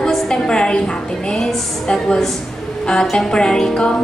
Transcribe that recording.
Was temporary happiness. That was temporary.